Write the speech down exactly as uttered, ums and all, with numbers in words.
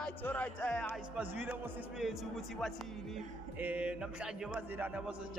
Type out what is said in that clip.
Alright, alright, eh hayi, sibazwile bosisi bethu ukuthi bathini. Eh namhlanje bazelana.